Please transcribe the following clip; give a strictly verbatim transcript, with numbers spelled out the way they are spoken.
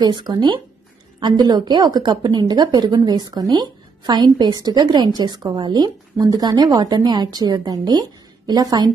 వేసుకొని అందులోకే ఒక కప్పు నిండుగా పెరుగును వేసుకొని ఫైన్ పేస్ట్గా గ్రైండ్ చేసుకోవాలి. ముందుగానే వాటర్ని యాడ్ చేయొద్దండి. ఇలా ఫైన్.